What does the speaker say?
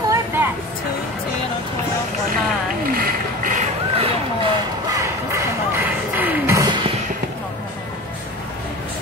2, 10, or 12, or 9. 3 or 4. Just come on. Come on, come on, come on.